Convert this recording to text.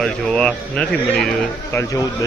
જોવા નથી મળી રહ્યો. કાલ 14.